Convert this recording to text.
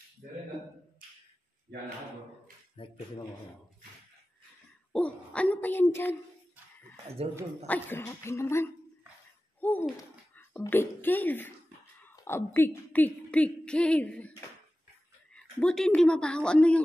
Yan ako. Like kasi mga Oh, ano pa yan dyan? Ay, doon, doon. Ay, grabe naman. Oh, a big cave. A big, big, big cave. Buti hindi mabaho. Ano yung